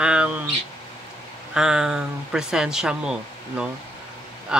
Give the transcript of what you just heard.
Ang presensya mo, no?